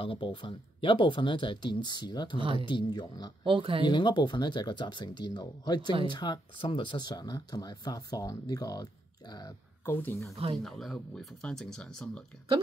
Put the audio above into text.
兩個部分，有一部分咧就係電池啦，同埋個電容啦。而另一部分咧就係個集成電路，可以偵測心律失常啦，同埋發放呢個高電壓嘅電流咧，去回復翻正常心率嘅。咁。